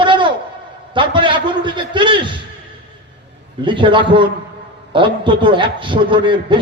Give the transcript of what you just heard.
15, তারপরে এখন উঠেছে 30। লিখে রাখুন, অন্তত 100 জনের বেশি।